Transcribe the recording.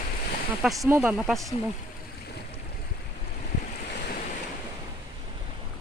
Mapasmo ba? Mapasmo.